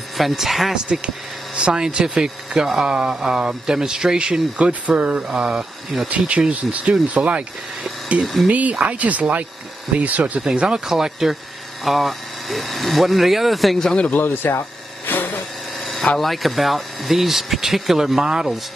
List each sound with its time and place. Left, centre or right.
0.2 s speech: centre
1.0 s speech: right
10.5 s speech: right
10.9 s speech: centre
14.1 s speech: left
15.0 s a sound: left
16.2 s speech: centre